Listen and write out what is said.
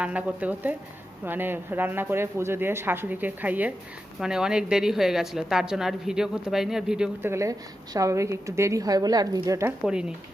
রান্না করতে করতে মানে রান্না করে পুজো দিয়ে শাশুড়িকে খাইয়ে মানে অনেক দেরি হয়ে গেছিলো, তার জন্য আর ভিডিও করতে পারিনি। আর ভিডিও করতে গেলে স্বাভাবিক একটু দেরি হয় বলে আর ভিডিওটা করিনি।